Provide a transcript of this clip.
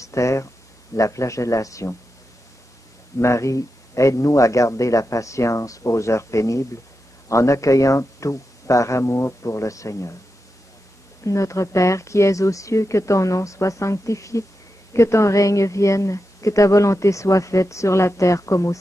Mystère, la flagellation. Marie, aide-nous à garder la patience aux heures pénibles, en accueillant tout par amour pour le Seigneur. Notre Père qui es aux cieux, que ton nom soit sanctifié, que ton règne vienne, que ta volonté soit faite sur la terre comme au